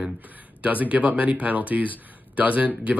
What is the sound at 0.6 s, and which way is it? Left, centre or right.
Speech, right.